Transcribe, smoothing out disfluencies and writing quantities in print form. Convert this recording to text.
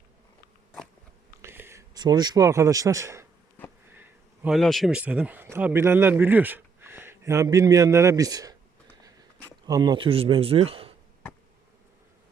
Sonuç bu arkadaşlar. Paylaşayım istedim. Tabi bilenler biliyor. Yani bilmeyenlere biz anlatıyoruz mevzuyu.